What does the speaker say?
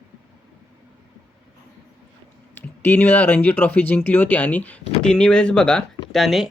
तीन वेळा रणजी ट्रॉफी जिंकली होती आणि तिन्ही वेळेस बघा त्याने.